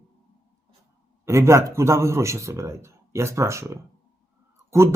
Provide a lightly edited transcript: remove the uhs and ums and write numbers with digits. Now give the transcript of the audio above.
Ребят, куда ви гроші собираєте? Я спрашиваю. Куда?